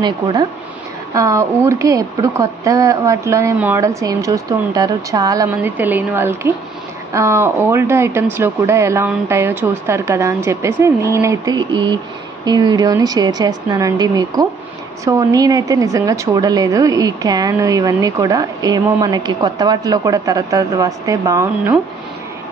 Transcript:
కూడా ఊరికే ఎప్పుడు కొత్త వాటిలోనే మోడల్స్ ఏం చూస్తూ ఉంటారు, చాలామంది తెలియని వాళ్ళకి ఓల్డ్ ఐటమ్స్లో కూడా ఎలా ఉంటాయో చూస్తారు కదా అని చెప్పేసి నేనైతే ఈ వీడియోని షేర్ చేస్తున్నానండి మీకు. సో నేనైతే నిజంగా చూడలేదు ఈ క్యాన్ ఇవన్నీ కూడా, ఏమో మనకి కొత్త వాటిలో కూడా తర్వాత వస్తే బాగుండు.